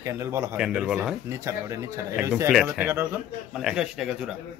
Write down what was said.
Candle বলা হয়, candle বলা হয়। নিচাটা, ওটা নিচাটা একদম ফ্ল্যাট, 1000 টাকা ডজন, মানে 83 টাকা জোড়া।